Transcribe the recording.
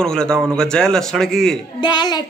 खुला था उनका जय लहसुन की।